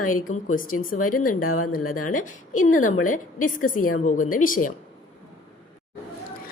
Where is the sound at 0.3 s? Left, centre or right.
Left.